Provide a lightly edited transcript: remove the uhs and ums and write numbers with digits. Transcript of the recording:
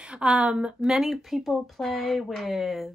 Many people play with